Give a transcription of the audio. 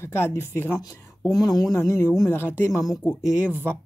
Kaka différent, okomona yango na nini, ewumelaka te, mamoko.